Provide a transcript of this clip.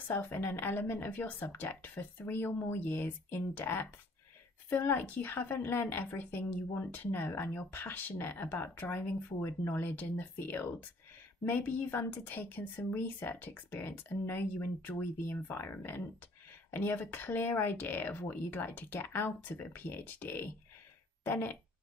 Yourself in an element of your subject for 3 or more years in depth, feel like you haven't learned everything you want to know and you're passionate about driving forward knowledge in the field. Maybe you've undertaken some research experience and know you enjoy the environment, and you have a clear idea of what you'd like to get out of a PhD, then it